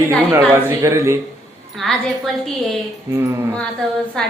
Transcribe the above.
उन्हाळ बाजरी करेली. आज हे पलटी आहे. मग आता.